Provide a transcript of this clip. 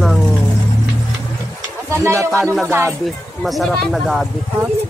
Ng ginatan na gabi. Masarap na gabi.